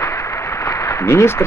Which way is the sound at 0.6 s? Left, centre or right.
Left.